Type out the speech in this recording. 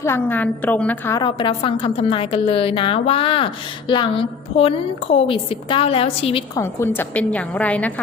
พลังงานตรงนะคะ เราไปรับฟังคำทำนายกันเลยนะว่า หลังพ้นโควิด-19 แล้วชีวิตของคุณจะเป็นอย่างไรนะคะ